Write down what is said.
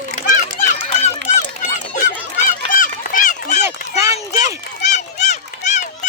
Sanjay.